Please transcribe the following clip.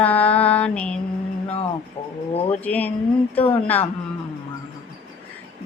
నిన్ను పూజింతునమ్మ.